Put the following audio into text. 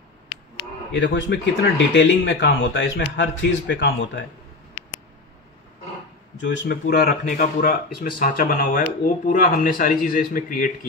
ये देखो इसमें कितना डिटेलिंग में काम होता है, इसमें हर चीज़ पे काम होता है। जो इसमें पूरा रखने का पूरा इसमें सांचा बना हुआ है, वो पूरा हमने सारी चीज़ें इसमें क्रिएट की।